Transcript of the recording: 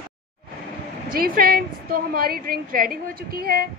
जी friends, तो हमारी drink ready हो चुकी है।